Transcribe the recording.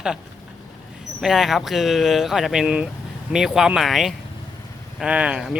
ไม่ใช่ครับ คือเขาอาจจะเป็นมีความหมาย มี